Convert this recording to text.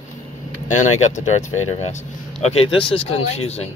And I got the Darth Vader vest. Okay, this is confusing.